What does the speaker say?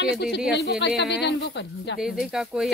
ये दीदी अकेले हैं, दीदी का कोई।